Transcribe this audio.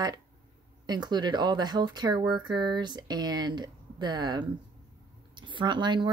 That included all the healthcare workers and the frontline